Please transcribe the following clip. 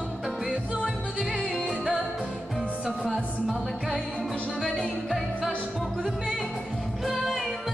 Peso em medida. E só faço mal a quem me julga, ninguém faz pouco de mim. Quem me